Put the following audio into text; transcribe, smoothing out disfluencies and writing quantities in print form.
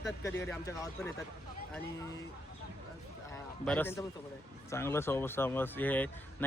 येतात कधी कधी आमच्या गावात पण येतात आणि त्यांचा पण सोबत आहे. चांगलं सोबत समज हे आहे.